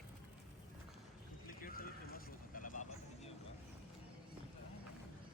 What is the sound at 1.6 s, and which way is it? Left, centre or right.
Vehicle, left.